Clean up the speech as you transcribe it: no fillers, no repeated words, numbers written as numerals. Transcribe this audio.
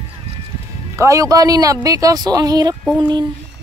Kayo kanina, be, kaso ang hirap kunin.